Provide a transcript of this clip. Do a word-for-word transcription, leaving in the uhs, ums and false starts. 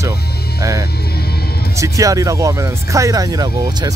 예. 지티알이라고 하면 스카이라인이라고 제.